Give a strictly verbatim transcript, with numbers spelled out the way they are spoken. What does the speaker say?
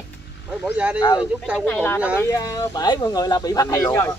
Bỏ ra đi rồi chút sau cuối cùng là nó bị bể mọi người, là bị phát hiện rồi.